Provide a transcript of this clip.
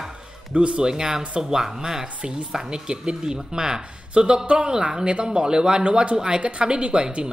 ดูสวยงามสว่างมาก สีสันเนี่ยเก็บได้ดีมากๆ ส่วนตัวกล้องหลังเนี่ยต้องบอกเลยว่า Nova 2i ก็ทำได้ดีกว่าจริงๆ